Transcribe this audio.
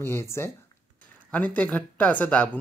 घ्यायचं आहे आणि ते घट्ट असं दाबून.